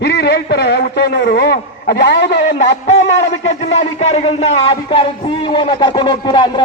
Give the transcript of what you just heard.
ಹಿರಿಯರು ಹೇಳ್ತಾರೆ ಉಚ್ಚಯ್ಯನವರು, ಅದ್ಯಾವುದೋ ಒಂದು ಹಬ್ಬ ಮಾಡೋದಕ್ಕೆ ಜಿಲ್ಲಾಧಿಕಾರಿಗಳನ್ನ, ಅಧಿಕಾರಿ ಸಿಇಒನ ಕರ್ಕೊಂಡು ಹೋಗ್ತೀರಾ ಅಂದ್ರೆ.